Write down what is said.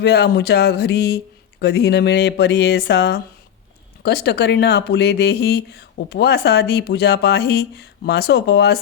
अमुच्या घरी कधी न मिळे परियेसा. कष्ट करीन आपुले देही, उपवासादी पूजा पाही, मासोपवास.